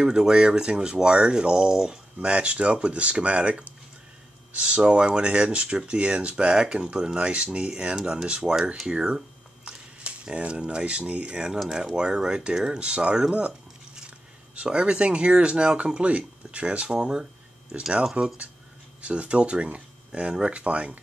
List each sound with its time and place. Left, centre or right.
0.0 s speech: centre
10.2 s speech: centre
14.5 s speech: right